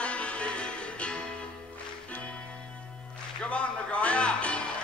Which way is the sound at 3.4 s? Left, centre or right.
Left.